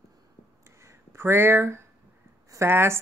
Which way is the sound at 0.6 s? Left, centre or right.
Right.